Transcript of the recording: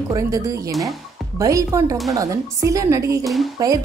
குறைந்தது என பயில்வான் ரங்கநாதன் சில நடிகைகளின் பெயர்.